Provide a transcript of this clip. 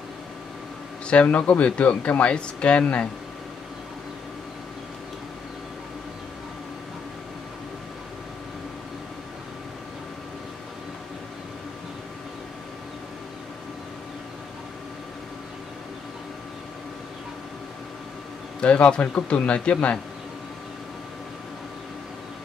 Xem nó có biểu tượng cái máy scan này. Đấy, vào phần custom này tiếp này.